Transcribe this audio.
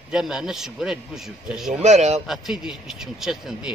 Lameɛna tessegra-d deg uzul tasa. Ɣef wid yettmettaten dihin.